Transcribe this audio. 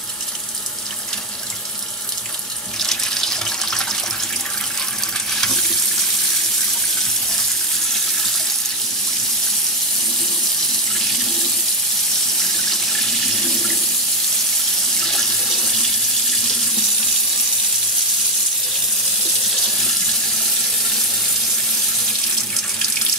(no speech)